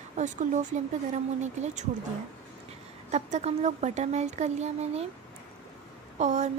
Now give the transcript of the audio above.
और उसको low flame पे गर्म होने के लिए छोड़ दिया। तब तक हम लोग बटर मेल्ट कर लिया मैंने और।